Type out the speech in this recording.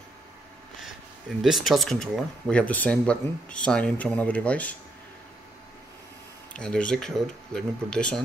In this touch controller, we have the same button, sign in from another device. And there's a code. Let me put this on.